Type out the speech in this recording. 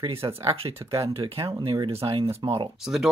Pretty Sets actually took that into account when they were designing this model. So the door